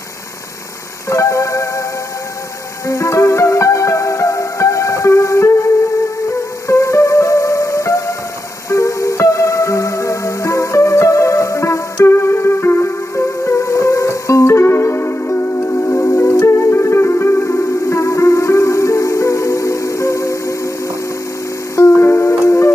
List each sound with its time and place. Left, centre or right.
1.1 s music: left
2.9 s music: left
6.7 s music: left
21.7 s music: left